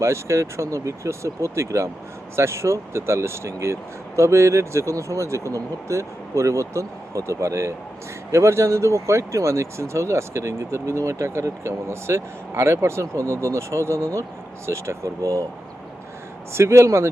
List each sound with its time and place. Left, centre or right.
0.0 s speech: right
16.5 s speech: right